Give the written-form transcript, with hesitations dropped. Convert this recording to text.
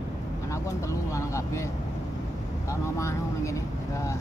Anakku kan telu lanang kabeh. Tak omah nang kene daerah.